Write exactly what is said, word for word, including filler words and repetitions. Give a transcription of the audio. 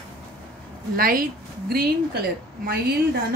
Light green colour, மைல்டான.